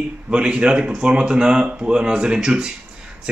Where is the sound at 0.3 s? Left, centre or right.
Right.